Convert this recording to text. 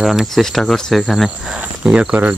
অনেক চেষ্টা করছে এখানে ইয়ে করার।